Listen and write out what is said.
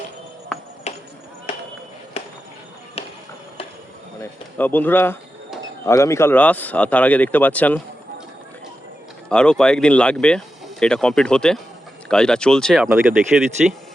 মানে বন্ধুরা, আগামীকাল রাস, আর তার আগে দেখতে পাচ্ছেন আরও কয়েকদিন লাগবে এটা কমপ্লিট হতে। কাজটা চলছে, আপনাদেরকে দেখিয়ে দিচ্ছি।